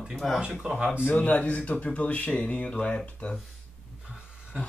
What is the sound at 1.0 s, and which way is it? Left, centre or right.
Speech, left.